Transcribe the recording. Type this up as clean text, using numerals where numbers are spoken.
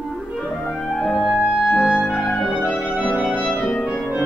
(no speech)